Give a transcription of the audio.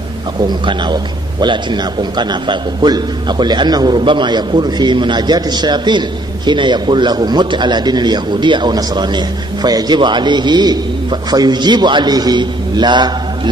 A ko n kana wo ke. Wo le ye a tinna a ko n kana a fo a ye ko kul. A ko لأنه ربما يكون في مناجاة الشياطين حين يقول له مت على دين اليهودية أو نصرانية، فيجيب عليه لا.